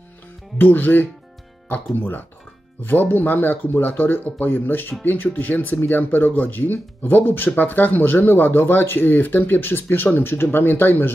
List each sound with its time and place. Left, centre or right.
0.6 s speech: left